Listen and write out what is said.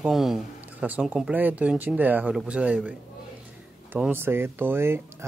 Con sazón completo y un chin de ajo y lo puse a hervir. Entonces esto es.